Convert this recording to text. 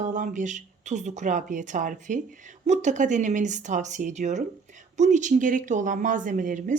Dağılan bir tuzlu kurabiye tarifi. Mutlaka denemenizi tavsiye ediyorum. Bunun için gerekli olan malzemelerimiz: